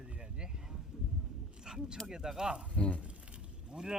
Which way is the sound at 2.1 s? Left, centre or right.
Centre.